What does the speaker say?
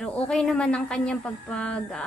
Okay naman ang kanyang pagpag.